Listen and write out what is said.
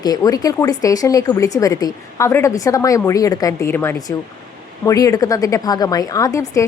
ഒരിക്കൽ കൂടി സ്റ്റേഷനിലേക്ക് വിളിച്ചു വരുത്തി അവരുടെ വിശദമായ മൊഴിയെടുക്കാൻ തീരുമാനിച്ചു. മൊഴിയെടുക്കുന്നതിന്റെ ഭാഗമായി ആദ്യം.